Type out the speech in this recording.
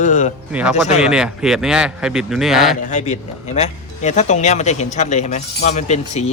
อ นี่ครับก็จะมีเนี่ยเพจนี่ไงไฮบริดอยู่นี่ไง เนี่ยไฮบริดเนี่ยเห็นไหมเนี่ยถ้าตรงเนี้ยมันจะเห็นชัดเลยเห็นไหมว่ามันเป็นสี